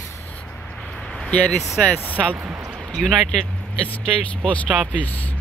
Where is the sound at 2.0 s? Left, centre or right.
Right.